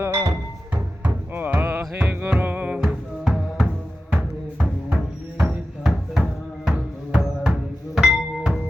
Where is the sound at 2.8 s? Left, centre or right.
Centre.